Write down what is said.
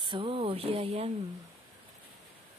So here I am.